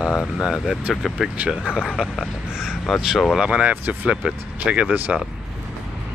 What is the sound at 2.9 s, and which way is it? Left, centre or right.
Speech, centre.